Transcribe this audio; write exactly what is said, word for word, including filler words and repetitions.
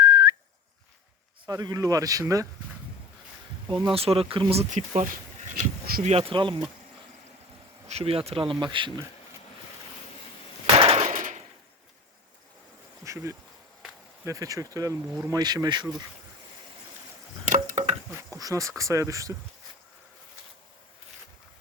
Sarı güllü var içinde. Ondan sonra kırmızı tip var. Kuşu bir yatıralım mı? Kuşu bir yatıralım bak şimdi. Kuşu bir lefe çöktürelim. Bu vurma işi meşhurdur. Bak kuş nasıl kısaya düştü.